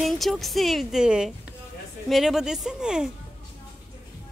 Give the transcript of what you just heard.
Seni çok sevdi. Merhaba desene.